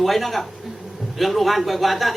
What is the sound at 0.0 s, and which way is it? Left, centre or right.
A woman's voice, centre.